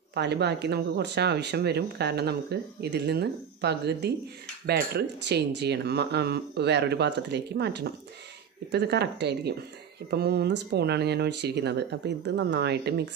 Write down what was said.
പാല് ബാക്കി നമുക്ക് കുറച്ച് ആവശ്യം വരും, കാരണം നമുക്ക് ഇതിൽ നിന്ന് പകുതി ബാറ്റർ ചേഞ്ച് ചെയ്യണം, വേറൊരു പാത്രത്തിലേക്ക് മാറ്റണം. ഇപ്പോൾ ഇത് കറക്റ്റായിരിക്കും. ഇപ്പം 3 സ്പൂണാണ് ഞാൻ ഒഴിച്ചിരിക്കുന്നത്. അപ്പോൾ ഇത് നന്നായിട്ട് മിക്സ്.